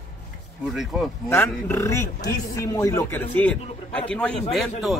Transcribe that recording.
Muy rico, muy Tan rico. Riquísimos y lo que siguen. Aquí no hay inventos.